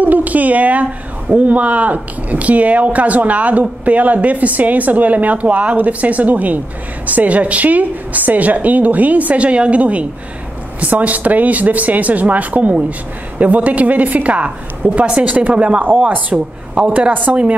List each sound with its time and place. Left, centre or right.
0.0 s a woman's voice: right
17.1 s speech: right